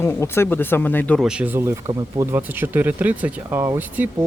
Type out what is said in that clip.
Оцей буде саме найдорожчий з оливками по 24,30, а ось ці по